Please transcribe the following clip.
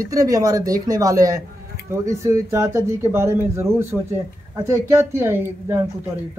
जितने भी हमारे देखने वाले हैं तो इस चाचा जी के बारे में ज़रूर सोचें। अच्छा, क्या थी आई जान को?